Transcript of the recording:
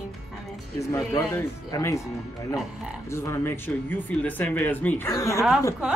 Amazing. He's my brother. Yes, yeah. Amazing, I know. I just want to make sure you feel the same way as me. Yeah, of course.